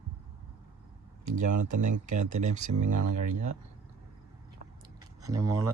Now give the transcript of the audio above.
ജോണത്തിന്റെയും കാത്തിന്റെയും swimming ആണ് കഴിഞ്ഞത്. അനുമോള്.